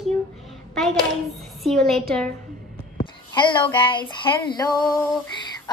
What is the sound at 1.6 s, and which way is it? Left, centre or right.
Speech, centre.